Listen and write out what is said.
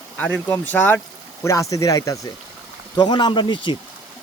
আর এরকম শার্ট পরে আস্তে ধীরে আইতাছে। তখন আমরা নিশ্চিত।